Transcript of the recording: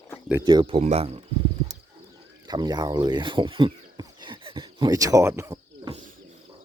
เดี๋ยวเจอผมบ้าง ทำยาวเลยผม ไม่ชอดหรอก